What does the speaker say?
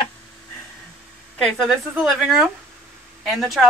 Okay, so this is the living room and the travel.